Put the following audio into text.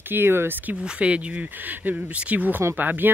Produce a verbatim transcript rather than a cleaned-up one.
Euh, ce qui vous fait du, euh, ce qui vous rend pas bien.